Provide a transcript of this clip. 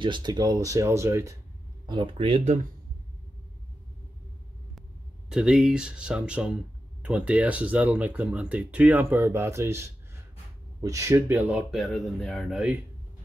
Just take all the cells out and upgrade them to these Samsung 20S's. That'll make them into 2 amp hour batteries, which should be a lot better than they are now.